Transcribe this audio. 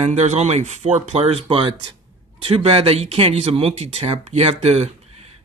And there's only 4 players, but too bad that you can't use a multi-tap. You have to